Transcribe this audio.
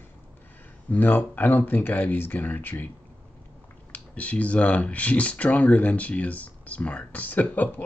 No, I don't think Ivy's gonna retreat. She's stronger than she is smart. So.